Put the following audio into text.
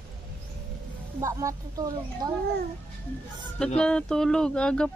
Ba matutulog daw? Ba't natutulog? Aga.